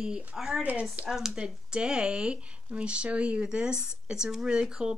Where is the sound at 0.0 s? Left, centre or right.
Centre.